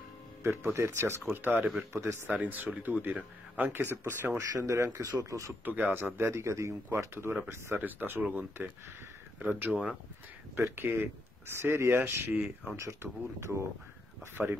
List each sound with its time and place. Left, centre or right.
0.4 s speech: right
1.9 s speech: right
2.2 s speech: centre
3.9 s speech: right
4.4 s speech: right
5.7 s speech: right
10.8 s speech: right
12.7 s speech: right